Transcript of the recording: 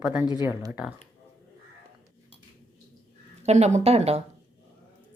35 രൂപയുള്ളൂ കേട്ടോ. കണ്ടോ മുട്ട കണ്ടോ?